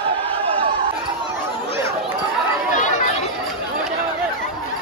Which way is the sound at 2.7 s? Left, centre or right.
Left.